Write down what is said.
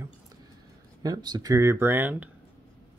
Yep, Superior brand.